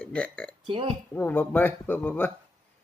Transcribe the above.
Chị ơi.